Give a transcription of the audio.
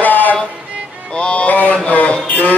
Ọ̀nà.